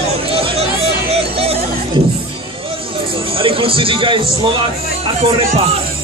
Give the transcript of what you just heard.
Tady kluci říkají Slovák ako repa.